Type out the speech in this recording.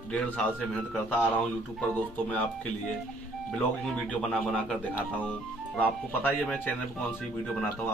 1.5 साल से मेहनत करता आ रहा हूँ यूट्यूब पर दोस्तों, मैं आपके लिए ब्लॉगिंग वीडियो बना बना कर दिखाता हूँ। और आपको पता ही है मैं चैनल पर कौन सी वीडियो बनाता हूँ।